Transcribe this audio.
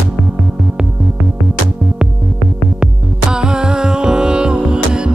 I wouldn't.